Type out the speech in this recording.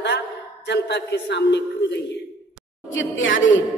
जनता के सामने खुल गई है। उचित तैयारी।